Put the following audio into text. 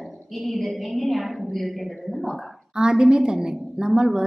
ഇനി ഇത് എങ്ങനെയാണ് ഉപയോഗിക്കേണ്ടതെന്ന് നോക്കാം. ആദ്യമേ തന്നെ നമ്മൾ